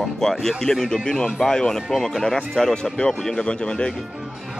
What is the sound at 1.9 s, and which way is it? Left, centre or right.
Speech, centre.